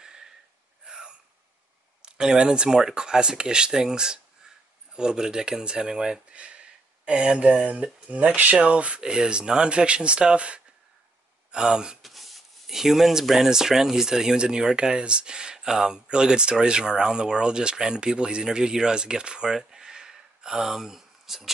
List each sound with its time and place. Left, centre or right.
0.0 s gasp: centre
2.0 s speech: centre
2.8 s rub: centre
6.3 s speech: right
11.5 s rub: centre
12.0 s rub: centre
16.5 s speech: centre